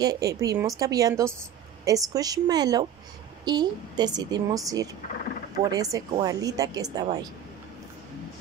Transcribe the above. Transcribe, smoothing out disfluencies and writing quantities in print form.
Vimos que habían dos Squishmallow y decidimos ir por ese koalita que estaba ahí.